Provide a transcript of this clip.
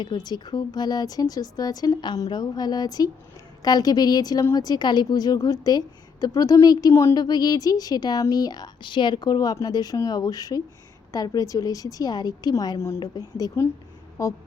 করছি খুব ভালো আছেন, সুস্থ আছেন, আমরাও ভালো আছি। কালকে বেরিয়েছিলাম হচ্ছে কালী পুজো ঘুরতে। তো প্রথমে একটি মণ্ডপে গিয়েছি, সেটা আমি শেয়ার করব আপনাদের সঙ্গে অবশ্যই। তারপরে চলে এসেছি আর একটি মায়ের মণ্ডপে। দেখুন।